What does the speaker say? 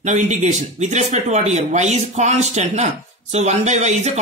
Now integration with respect to what here? Y is constant, na? So 1 by y is a